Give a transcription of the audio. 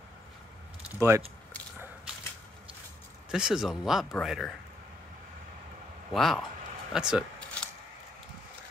But this is a lot brighter. Wow, that's a